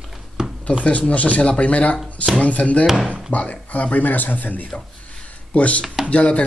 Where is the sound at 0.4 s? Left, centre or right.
Centre.